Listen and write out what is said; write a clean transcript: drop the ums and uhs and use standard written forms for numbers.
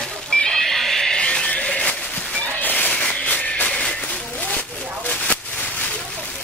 Đủ triệu.